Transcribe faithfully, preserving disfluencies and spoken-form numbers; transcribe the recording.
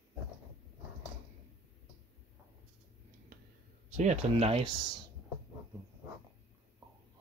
So yeah, it's a nice